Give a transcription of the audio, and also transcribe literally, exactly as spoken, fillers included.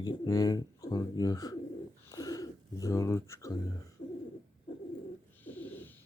Gitmeye korkuyor. Zorluk çıkarıyor.